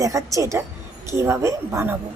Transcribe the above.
দেখাচ্ছি এটা কীভাবে বানাবো।